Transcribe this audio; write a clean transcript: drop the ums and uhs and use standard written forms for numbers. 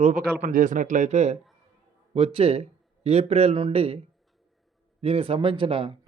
రూపకల్పన చేసినట్లయితే వచ్చే ఏప్రిల్ నుండి దీనికి సంబంధించిన.